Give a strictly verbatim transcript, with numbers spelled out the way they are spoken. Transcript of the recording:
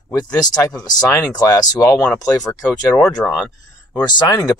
With this type of a signing class who all want to play for Coach Ed Orgeron, who are signing to